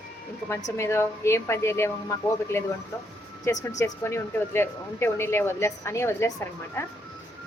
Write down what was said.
ఇంకా మంచం మీద ఏం పని చేయలేము, మాకు ఓపిక లేదు, ఒంట్లో చేసుకుంటే చేసుకొని ఉంటే ఉంటే ఉన్నిలే అని వదిలేస్తారనమాట.